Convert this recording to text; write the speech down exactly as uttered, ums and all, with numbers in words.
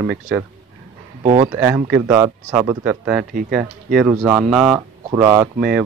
Mixture बहुत अहम किरदार साबित करता है, ठीक है। ये रोज़ाना खुराक में।